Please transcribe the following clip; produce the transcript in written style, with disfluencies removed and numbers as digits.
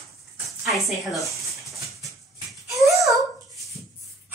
I say hello. Hello.